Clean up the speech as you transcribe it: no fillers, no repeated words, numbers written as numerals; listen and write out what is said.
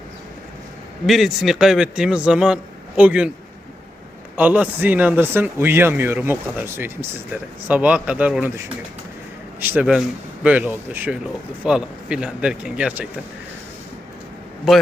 Birisini kaybettiğimiz zaman o gün Allah sizi inandırsın uyuyamıyorum, o kadar söyleyeyim sizlere. Sabaha kadar onu düşünüyorum. İşte ben böyle oldu, şöyle oldu falan filan derken gerçekten.